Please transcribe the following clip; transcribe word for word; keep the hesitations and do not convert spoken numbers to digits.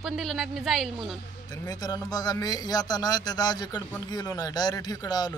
पण दिलं नाही मी जाईल म्हणून. तर मित्रांनो बघा, मी येताना त्या दाजीकडे पण गेलो नाही, डायरेक्ट इकडं आलो.